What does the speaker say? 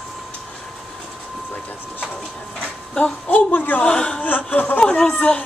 It's like as Michelle can. Oh my god! What was that?